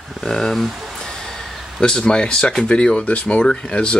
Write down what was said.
This is my second video of this motor, as